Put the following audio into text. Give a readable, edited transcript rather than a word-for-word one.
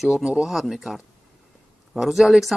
Бисёр нороҳат мекард. Ва рӯзе.